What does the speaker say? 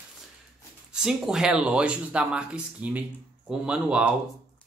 5 relógios da marca Skmei com manual.